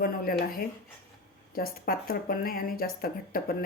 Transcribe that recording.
बनवलेला आहे. जास्त पातळ पण नाही आणि जास्त घट्ट पण नाही.